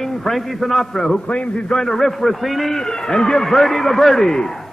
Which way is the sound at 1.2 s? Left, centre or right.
Left.